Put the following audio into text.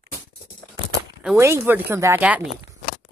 I'm waiting for it to come back at me.